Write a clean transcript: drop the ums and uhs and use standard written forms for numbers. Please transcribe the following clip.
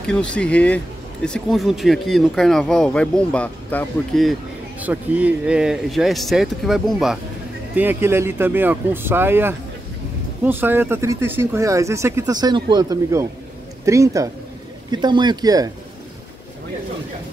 Aqui no Cirrê, esse conjuntinho aqui no carnaval vai bombar, tá? Porque isso aqui já é certo que vai bombar. Tem aquele ali também, ó, com saia. Com saia tá R$ 35. Esse aqui tá saindo quanto, amigão? 30? Que tamanho que é?